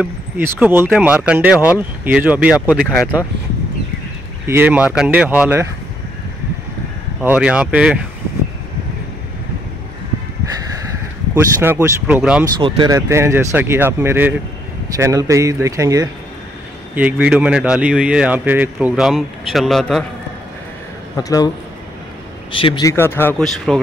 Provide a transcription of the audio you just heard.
इसको बोलते हैं मार्कंडेय हॉल। ये जो अभी आपको दिखाया था ये मार्कंडेय हॉल है और यहाँ पे कुछ ना कुछ प्रोग्राम्स होते रहते हैं, जैसा कि आप मेरे चैनल पे ही देखेंगे। ये एक वीडियो मैंने डाली हुई है, यहाँ पे एक प्रोग्राम चल रहा था, मतलब शिव जी का था कुछ प्रोग्राम।